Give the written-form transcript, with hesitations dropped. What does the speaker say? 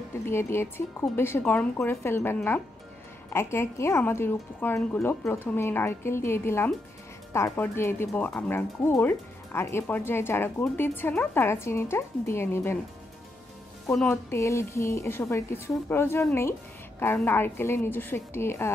দিয়ে দিয়েছি। খুব বেশি গরম করে ফেলবেন না। একে একে আমাদের উপকরণগুলো, প্রথমে নারকেল দিয়ে দিলাম, তারপর দিয়ে দিব আমরা গুড়। আর এ পর্যায়ে যারা গুড় দিচ্ছে না তারা চিনিটা দিয়ে নেবেন। কোনো তেল ঘি এসবের কিছুর প্রয়োজন নেই, কারণ নারকেলের নিজস্ব একটি